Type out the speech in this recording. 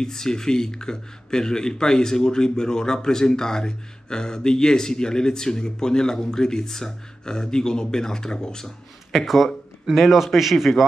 Notizie fake per il paese vorrebbero rappresentare degli esiti alle elezioni che poi nella concretezza dicono ben altra cosa. Ecco, nello specifico.